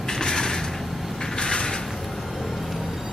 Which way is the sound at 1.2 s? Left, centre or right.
Left.